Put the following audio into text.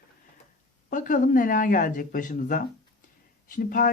Bakalım neler gelecek başımıza. Şimdi.